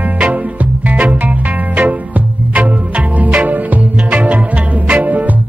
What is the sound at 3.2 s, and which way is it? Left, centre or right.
Music, right.